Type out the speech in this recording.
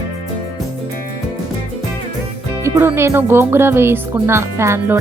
ఇప్పుడు నేను గోంగూర వేసుకున్న ప్యాన్లో.